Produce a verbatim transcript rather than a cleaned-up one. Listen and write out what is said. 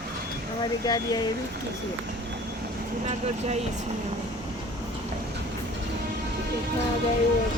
અમારી ગાડી અહીં રૂકી છે. જુનાગઢ જઈએ છીએ અમે.